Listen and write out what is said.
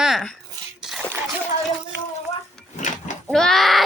แต่พวกเรายังไม่รู้เลยว่า ว้า